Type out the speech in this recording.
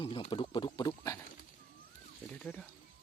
พี่น้องปลาดุกปลาดุกปลาดุกนั่น เดี๋ยวเดี๋ยวเดี๋ยว